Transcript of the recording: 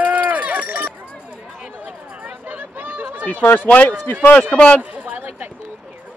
Let's be first, White. Let's be first. Come on. Well, I like that gold hair.